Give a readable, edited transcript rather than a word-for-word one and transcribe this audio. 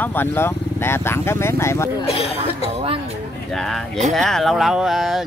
Mình luôn nè, tặng cái miếng này mà. Dạ vậy hả, lâu lâu.